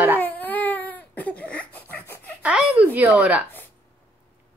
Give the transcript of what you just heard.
아이고 귀여워라.